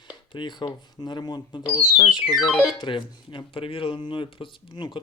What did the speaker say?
Приїхав на ремонт металошукач Козар F3. Перевірили мною, ну,